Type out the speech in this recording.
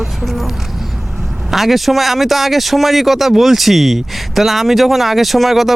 ছিল। আগের সময়, আমি তো আগের সময়েরই কথা বলছি। তাহলে আমি যখন আগের সময়ের কথা